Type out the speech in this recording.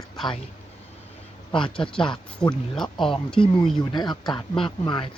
ภัย ปราศจากฝุ่นละอองที่มีอยู่ในอากาศมากมาย